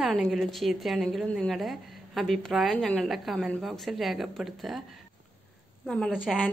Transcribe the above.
ആണെങ്കിലും ചീത്തയാണെങ്കിലും നിങ്ങളുടെ അഭിപ്രായം ഞങ്ങളുടെ കമൻറ്റ് ബോക്സിൽ രേഖപ്പെടുത്തുക. നമ്മുടെ ചാനൽ.